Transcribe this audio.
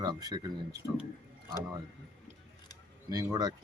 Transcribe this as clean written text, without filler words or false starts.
అభిషేకం చేయించడం ఆనవాయితీ. నేను కూడా.